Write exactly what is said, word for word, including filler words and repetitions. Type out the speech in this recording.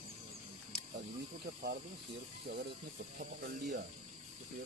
आदमी को क्या फाड़ दूं? शेर अगर इसने पुट्ठा पकड़ लिया तो शेर।